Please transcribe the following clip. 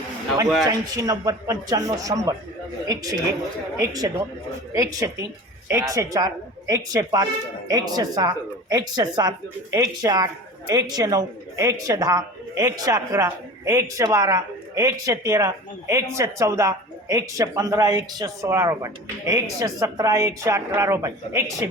85, 90, 95, 100, 101, 102, 103, 104, 105, 106, 107, 108, 109, 110, 111, 112, 113, 114, 115, 116 रुपये, 117, 118 रुपये, एकशे.